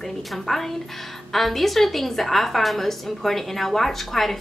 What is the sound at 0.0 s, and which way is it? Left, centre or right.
A woman's voice, centre.